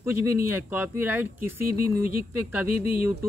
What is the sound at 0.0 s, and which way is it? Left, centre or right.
A man's voice, centre.